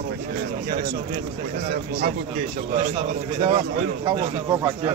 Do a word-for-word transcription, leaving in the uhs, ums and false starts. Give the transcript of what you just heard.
Kabul inşallah.